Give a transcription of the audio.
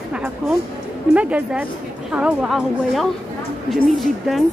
معكم المكازات روعه، هويا جميل جدا.